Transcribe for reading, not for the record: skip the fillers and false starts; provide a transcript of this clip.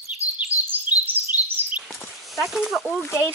Back in the old days,